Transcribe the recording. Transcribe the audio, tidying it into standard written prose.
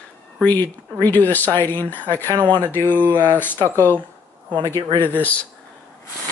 Redo the siding. I kind of want to do stucco. I want to get rid of this.